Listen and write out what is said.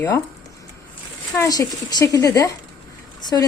Her şekilde de.